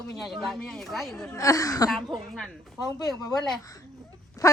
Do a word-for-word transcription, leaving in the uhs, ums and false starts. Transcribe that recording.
ไม่อยากได้ไม่อยากได้อยู่เลย ตามผงนั่น ของเปียกไปเบิดเลย